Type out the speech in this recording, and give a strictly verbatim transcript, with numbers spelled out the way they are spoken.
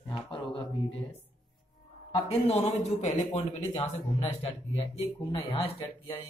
यहाँ पर होगा बी डैश। अब इन दोनों में जो पहले पॉइंट मिले जहां से घूमना स्टार्ट किया, एक घूमना यहाँ स्टार्ट किया।